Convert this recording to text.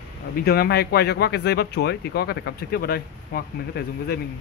Bình thường em hay quay cho các bác cái dây bắp chuối thì các bác có thể cắm trực tiếp vào đây, hoặc mình có thể dùng cái dây mình.